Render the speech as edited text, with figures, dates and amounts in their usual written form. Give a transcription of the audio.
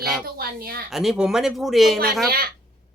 และทุกวันเนี้ย อันนี้ผมไม่ได้พูดเองนะครับ ทุกวันเนี้ย